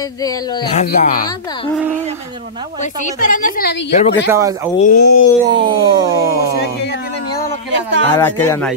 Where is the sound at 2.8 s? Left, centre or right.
Left.